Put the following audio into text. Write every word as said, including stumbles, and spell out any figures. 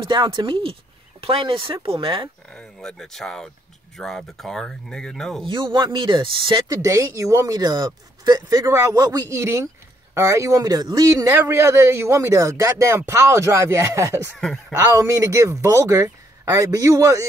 Down to me. Plain and simple, man. I ain't letting a child drive the car, nigga, no. You want me to set the date? You want me to fi- figure out what we eating? All right, you want me to lead in every other, you want me to goddamn pile drive your ass. I don't mean to get vulgar. All right, but you want,